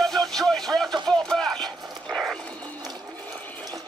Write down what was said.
Have no choice. We have to fall back.